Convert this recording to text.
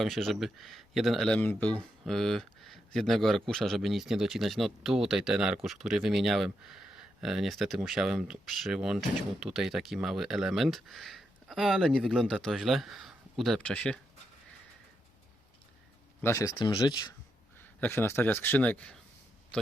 Się, żeby jeden element był z jednego arkusza, żeby nic nie docinać. No tutaj ten arkusz, który wymieniałem, niestety musiałem przyłączyć mu tutaj taki mały element, ale nie wygląda to źle. Udepcze się. Da się z tym żyć. Jak się nastawia skrzynek, to